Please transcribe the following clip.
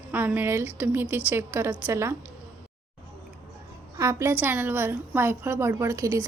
मिळेल, तुम्ही ती चेक करत चला. आपल्या चॅनलवर वायफळ बडबड केली.